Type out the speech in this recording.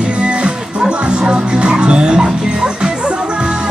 10.